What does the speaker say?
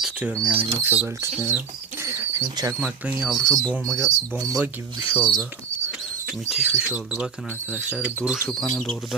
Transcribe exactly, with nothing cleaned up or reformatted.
Tutuyorum yani, yoksa böyle tutmuyorum. Şimdi çakmaklığın yavrusu bomba, bomba gibi bir şey oldu. Müthiş bir şey oldu. Bakın arkadaşlar, duruşu bana doğru.